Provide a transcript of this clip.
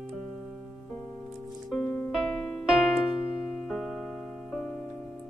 (no speech)